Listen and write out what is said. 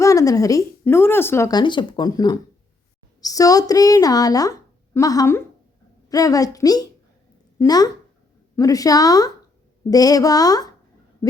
శివానందలహరి 100వ శ్లోకాన్ని చెప్పుకుంటున్నాం. శ్రోత్రేణాల మహం ప్రవచ్మి న మృషా దేవా.